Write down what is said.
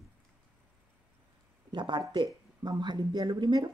La parte, vamos a limpiarlo primero.